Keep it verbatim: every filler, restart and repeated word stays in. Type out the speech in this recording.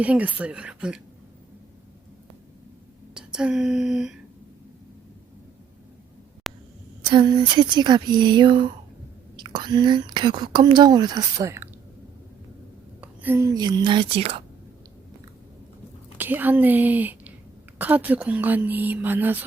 생겼어요, 여러분. 짜잔. 짠, 새 지갑이에요. 이거는 결국 검정으로 샀어요. 이거는 옛날 지갑. 이렇게 안에 카드 공간이 많아서.